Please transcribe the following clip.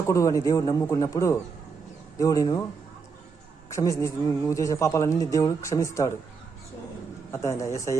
అని దేవుడు నమ్ముకున్నప్పుడు దేవుడు నిన్ను నువ్వు చేసే పాపాలన్నీ దేవుడు క్షమిస్తాడు. అర్థమైందా? యేసయ్య.